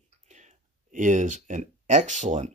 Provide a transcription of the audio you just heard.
is an excellent